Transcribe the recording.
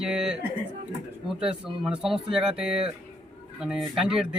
যে মানে সমস্ত জায়গাতে মানে ক্যান্ডিডেট।